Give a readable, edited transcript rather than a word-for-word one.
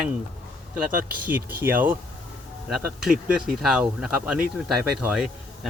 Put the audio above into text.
งแล้วก็ขีดเขียว แล้วก็คลิปด้วยสีเทานะครับ อันนี้เป็นสายไฟถอยนะ